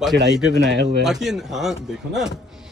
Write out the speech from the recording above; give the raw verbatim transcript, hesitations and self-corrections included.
चढ़ाई पे बनाया हुआ है। बाकी हाँ देखो ना।